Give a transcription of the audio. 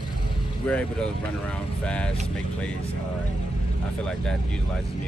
We're able to run around fast, make plays. I feel like that utilizes me.